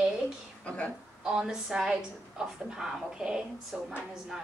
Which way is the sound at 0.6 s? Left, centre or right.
Centre.